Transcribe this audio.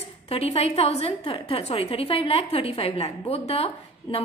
35,000, sorry, 35 lakh, 35 lakh. Both the